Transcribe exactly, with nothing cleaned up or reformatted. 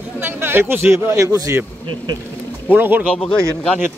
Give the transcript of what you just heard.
Exclusive เนาะ exclusive ผู้ลางคนเขาบ่เคยเห็นการเฮ็ด